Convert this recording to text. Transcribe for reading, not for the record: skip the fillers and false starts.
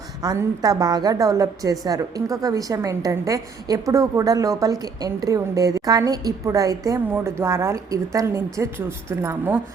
అంత బాగా డెవలప్ చేశారు. ఇంకొక విషయం ఏంటంటే ఎప్పుడూ కూడా లోపలికి ఎంట్రీ ఉండేది, కానీ ఇప్పుడైతే 3 ద్వారాలు ఇవతల నుంచే చూస్తున్నాము.